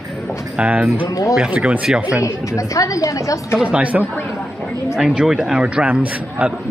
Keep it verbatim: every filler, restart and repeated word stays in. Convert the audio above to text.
And we have to go and see our friends for dinner. That was nice though. I enjoyed our drams at.